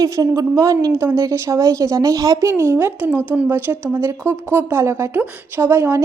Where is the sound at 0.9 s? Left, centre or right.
Right.